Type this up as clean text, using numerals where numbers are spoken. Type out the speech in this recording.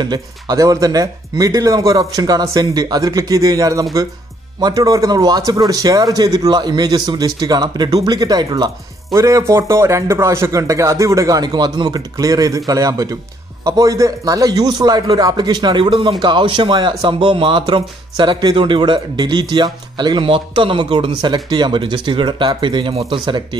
അതേപോലെ തന്നെ മിഡിൽ നമുക്കൊരു ഓപ്ഷൻ കാണാം, സെൻഡ്. അതിൽ ക്ലിക്ക് ചെയ്ത് കഴിഞ്ഞാൽ നമുക്ക് മറ്റുള്ളവർക്ക് നമ്മൾ വാട്സപ്പിലൂടെ ഷെയർ ചെയ്തിട്ടുള്ള ഇമേജസും ലിസ്റ്റ് കാണാം. പിന്നെ ഡ്യൂപ്ലിക്കേറ്റ് ആയിട്ടുള്ള ഒരേ ഫോട്ടോ രണ്ട് പ്രാവശ്യമൊക്കെ ഉണ്ടെങ്കിൽ അത് ഇവിടെ കാണിക്കും, അത് നമുക്ക് ക്ലിയർ ചെയ്ത് കളയാൻ പറ്റും. അപ്പോൾ ഇത് നല്ല യൂസ്ഫുൾ ആയിട്ടുള്ള ഒരു ആപ്ലിക്കേഷനാണ്. ഇവിടെ നിന്ന് നമുക്ക് ആവശ്യമായ സംഭവം മാത്രം സെലക്ട് ചെയ്തുകൊണ്ട് ഇവിടെ ഡിലീറ്റ് ചെയ്യാം, അല്ലെങ്കിൽ മൊത്തം നമുക്ക് ഇവിടെ നിന്ന് സെലക്ട് ചെയ്യാൻ പറ്റും. ജസ്റ്റ് ഇവിടെ ടാപ്പ് ചെയ്ത് കഴിഞ്ഞാൽ മൊത്തം സെലക്ട് ചെയ്യാം.